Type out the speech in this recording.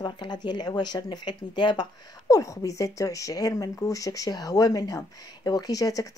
تبارك الله ديال العواشر نفعتني دابا. والخبيزات تاع الشعير ما نقولش شهوة منهم. ايوا كي جاتك.